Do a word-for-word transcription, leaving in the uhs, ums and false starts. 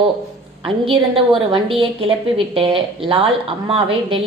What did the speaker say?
அங்கிருந்த ஒரு வண்டியைக் கிளப்பிவிட்டு லால் அம்மாவை.